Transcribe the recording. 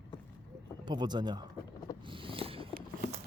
Powodzenia.